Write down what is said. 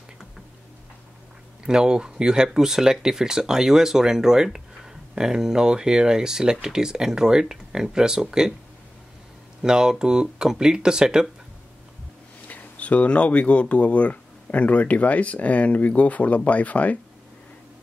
Now you have to select if it's iOS or Android, and now here I select it is Android and press OK. Now to complete the setup, so now we go to our Android device and we go for the Wi-Fi.